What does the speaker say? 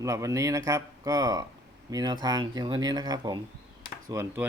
ำหรับวันนี้นะครับก็มีแนวทางเพียงเท่านี้นะครับผม ส่วนตัว